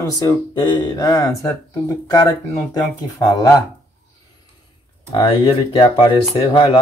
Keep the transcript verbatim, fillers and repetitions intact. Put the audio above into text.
Não sei o que, né? Isso é tudo cara que não tem o que falar. Aí ele quer aparecer, vai lá.